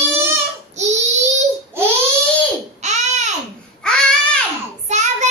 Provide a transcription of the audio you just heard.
E E N N. 7.